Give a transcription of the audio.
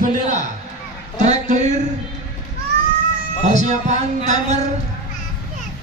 Bendera, track clear, persiapan timer.